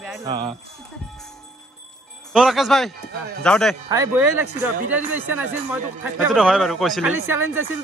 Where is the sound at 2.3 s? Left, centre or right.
Centre.